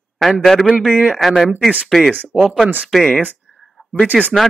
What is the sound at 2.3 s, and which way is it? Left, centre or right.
Speech, centre.